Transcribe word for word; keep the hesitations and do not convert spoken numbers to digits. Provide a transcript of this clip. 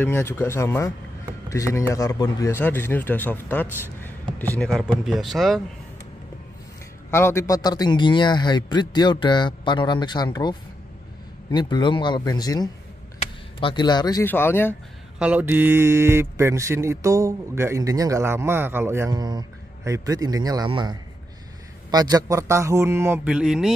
Rimnya juga sama. Di sininya karbon biasa, di sini sudah soft touch, di sini karbon biasa. Kalau tipe tertingginya hybrid dia udah panoramic sunroof. Ini belum kalau bensin. Lagi lari sih soalnya kalau di bensin itu nggak indennya nggak lama, kalau yang hybrid indennya lama. Pajak per tahun mobil ini.